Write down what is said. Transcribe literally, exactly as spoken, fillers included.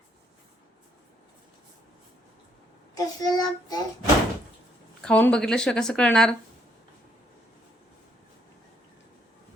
कसं लागतंय? खाऊन बघितल्याशिवाय कसं कळणार?